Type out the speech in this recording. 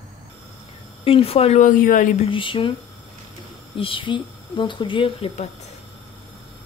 Une fois l'eau arrivée à l'ébullition, il suffit d'introduire les pâtes.